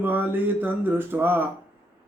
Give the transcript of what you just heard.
माली तं दृष्ट्वा।